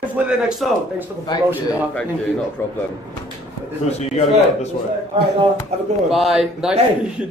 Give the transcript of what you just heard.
With NXO. Thanks for the promotion, dog. Thank you, not a problem. Fousey, you gotta go this way. All right, have a good one. Bye. Nice. Hey.